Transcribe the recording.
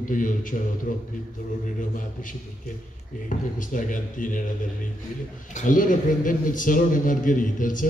Io avevo troppi dolori reumatici perché questa cantina era terribile. Allora prendemmo il Salone Margherita. Il